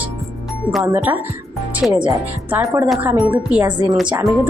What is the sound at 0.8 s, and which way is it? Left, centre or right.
A woman's voice, centre.